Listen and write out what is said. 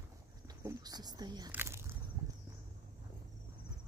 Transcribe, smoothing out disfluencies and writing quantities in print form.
Автобусы стоят.